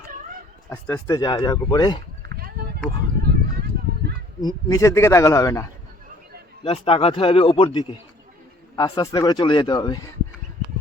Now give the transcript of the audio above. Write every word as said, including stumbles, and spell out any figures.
আস্তে আস্তে যাওয়া যাক উপরে। উফ, নি- নিচের দিকে তাকালে হবে না, জাস্ট তাকাতে হবে ওপর দিকে, আস্তে আস্তে করে চলে যেতে হবে।